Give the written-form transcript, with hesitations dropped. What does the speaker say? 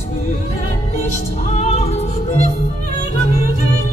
Türe nicht auf, befördere den.